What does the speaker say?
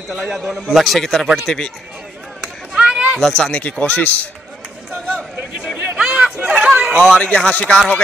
लक्ष्य की तरफ बढ़ते हुए ललचाने की कोशिश और यहाँ शिकार हो गए।